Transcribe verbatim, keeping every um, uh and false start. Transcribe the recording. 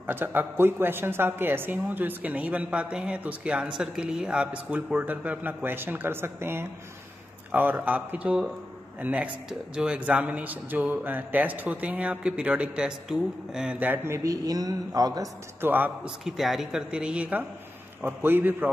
अच्छा, अब कोई क्वेश्चंस आपके ऐसे हों जो इसके नहीं बन पाते हैं तो उसके आंसर के लिए आप स्कूल पोर्टल पर अपना क्वेश्चन कर सकते हैं। और आपके जो नेक्स्ट जो एग्जामिनेशन जो टेस्ट होते हैं आपके periodic test two that may be in August, तो आप उसकी तैयारी करते रहिएगा और कोई भी प्रॉब्लम।